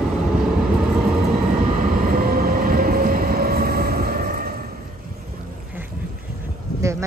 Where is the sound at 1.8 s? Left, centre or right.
Right.